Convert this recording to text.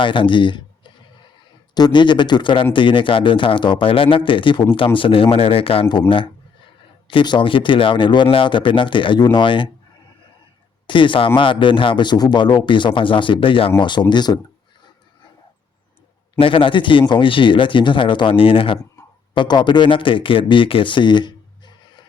ทันที จุดนี้จะเป็นจุดการันตีในการเดินทางต่อไปและนักเตะที่ผมนำเสนอมาในรายการผมนะ คลิป2คลิปที่แล้วเนี่ยล้วนแล้วแต่เป็นนักเตะอายุน้อย ที่สามารถเดินทางไปสู่ฟุตบอลโลกปี 2030 ได้อย่างเหมาะสมที่สุด ในขณะที่ทีมของอิชิและทีมชาติไทยเราตอนนี้นะครับ ประกอบไปด้วยนักเตะเกรด B เกรด C